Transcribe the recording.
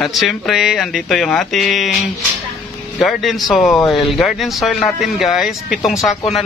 At syempre, andito yung ating garden soil. Garden soil natin guys, 7 sako na.